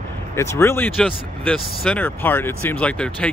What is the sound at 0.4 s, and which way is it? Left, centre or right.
Speech, centre.